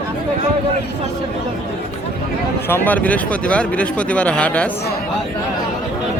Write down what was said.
সোমবার বৃহস্পতিবার, বৃহস্পতিবার হাট আজ।